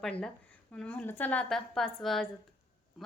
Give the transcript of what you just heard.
पडला. म्हणून म्हणलं चला आता 5 वाजत.